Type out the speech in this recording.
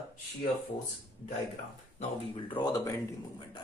shear force diagram. Now we will draw the bending moment diagram.